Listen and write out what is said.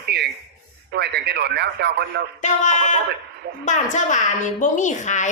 ที่ด้วยจังจะโดดแล้วเจ้าเพิ่น แต่ว่าบ้านชาวบ้านนี่บ่มีขาย